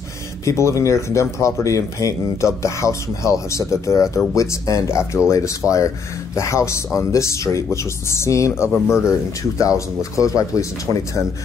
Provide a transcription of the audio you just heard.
People living near a condemned property in Paignton, dubbed the House from Hell, have said that they're at their wits' end after the latest fire. The house on this street, which was the scene of a murder in 2000, was closed by police in 2010.